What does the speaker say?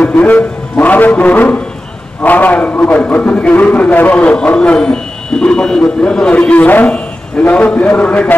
மாதந்தோறும் 6000 ரூபாய், வருஷத்துக்கு 72,000 ரூபாய் மறந்துடாதீங்க. இப்படிப்பட்ட இந்த தேர்தல் அறிக்கையில எல்லாரும் தேர்தலுடைய.